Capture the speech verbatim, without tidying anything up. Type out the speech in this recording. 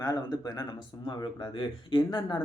மேல வந்து பார்த்தீங்கன்னா நம்ம சும்மா விடக்கூடாது. என்ன.